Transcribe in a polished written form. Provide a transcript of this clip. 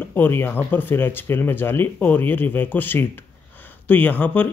और यहाँ पर फिर HPL में जाली और ये रिवेको शीट। तो यहाँ पर